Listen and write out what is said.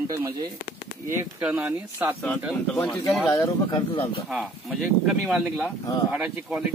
Quintal म्हणजे 1 ton आणि 7 quintal. 45,000 रुपये खर्च झाला. हा, म्हणजे कमी माल निघाला. झाडाची क्वालिटी.